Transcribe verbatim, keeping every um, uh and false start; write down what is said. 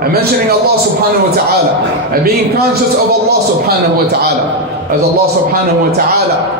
And mentioning Allah subhanahu wa ta'ala and being conscious of Allah subhanahu wa ta'ala, as Allah subhanahu wa ta'ala.